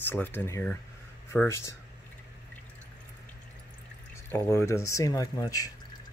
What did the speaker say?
Left in here first, although it doesn't seem like much.